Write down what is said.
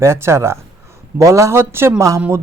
বেচারা। বলা হচ্ছে মাহমুদ।